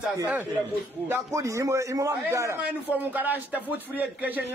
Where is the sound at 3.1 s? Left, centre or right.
Right.